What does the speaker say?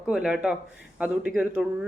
ഉറക്കമില്ല കേട്ടോ. അതുകുട്ടിക്ക് ഒരു തുള്ളി.